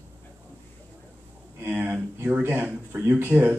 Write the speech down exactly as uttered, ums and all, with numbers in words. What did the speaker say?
And here again, for you kids,